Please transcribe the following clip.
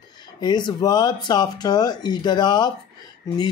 Is verbs after either of, neither.